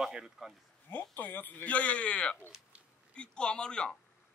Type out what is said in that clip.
分ける感じです。もっとええやつ。いやいやいやいや、1個余るやん。